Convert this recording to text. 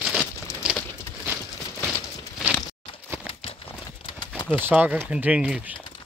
The saga continues.